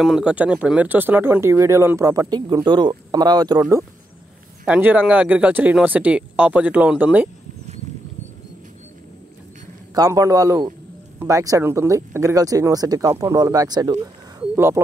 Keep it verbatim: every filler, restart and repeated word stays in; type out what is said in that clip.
ముందుకు వచ్చాను. ఇప్పుడు మీరు చూస్తున్నటువంటి ఈ వీడియోలోని property Guntur Amaravati road N G Ranga agriculture university ఆపోజిట్లో ఉంటుంది. కాంపౌండ్ వాళ్ళు బ్యాక్ సైడ్ ఉంటుంది. Agriculture university compound వాళ్ళ బ్యాక్ సైడ్ లోపల.